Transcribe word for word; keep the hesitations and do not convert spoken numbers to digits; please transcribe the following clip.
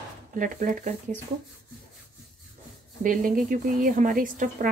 पलट पलट करके इसको बेल लेंगे, क्योंकि ये हमारे स्टफ पराठे।